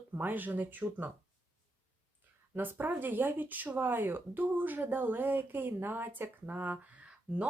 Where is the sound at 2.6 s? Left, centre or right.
Right.